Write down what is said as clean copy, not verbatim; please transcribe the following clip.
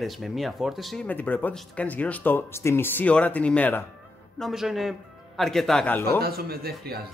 Με μία φόρτιση, με την προϋπόθεση ότι κάνεις γύρω στη μισή ώρα την ημέρα. Νομίζω είναι αρκετά καλό. Φαντάζομαι δεν χρειάζεται.